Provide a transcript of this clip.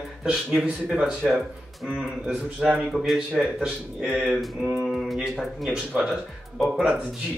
Też nie wysypywać się z uczuciami kobiecie, też jej tak nie przytłaczać, bo akurat dziś.